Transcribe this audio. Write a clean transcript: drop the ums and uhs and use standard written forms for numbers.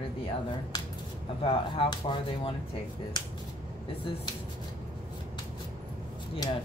Or the other about how far they want to take this. This is, you know,